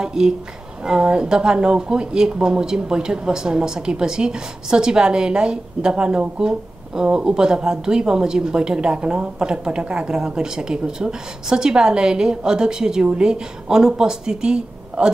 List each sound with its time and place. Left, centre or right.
0.0 s a woman's voice: centre